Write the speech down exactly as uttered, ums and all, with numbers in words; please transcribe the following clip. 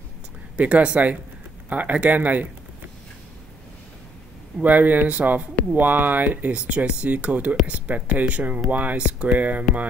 Because like uh, again, like variance of y is just equal to expectation y square minus.